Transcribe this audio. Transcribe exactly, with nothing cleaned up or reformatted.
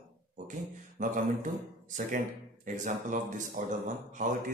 Okay, now coming to second example of this order one, how it is.